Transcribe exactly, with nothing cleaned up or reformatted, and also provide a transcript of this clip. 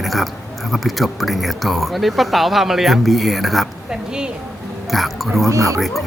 นะครับ แล้วก็ไปจบปริญญาโท วันนี้ป้าเต๋าพามาเลี้ยง MBA นะครับ เต็มที่ จากรั้วมหาวิทยาลัยกรุง